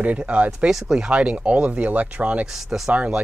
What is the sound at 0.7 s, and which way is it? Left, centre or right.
Speech, centre.